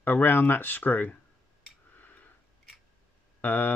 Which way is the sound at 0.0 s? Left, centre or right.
Left.